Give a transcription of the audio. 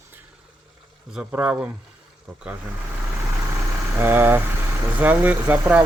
Заправимо, покажемо. Заправ.